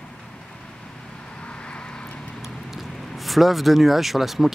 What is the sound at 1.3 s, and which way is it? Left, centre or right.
Vehicle, left.